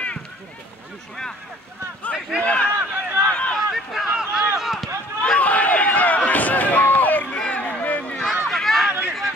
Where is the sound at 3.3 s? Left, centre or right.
Left.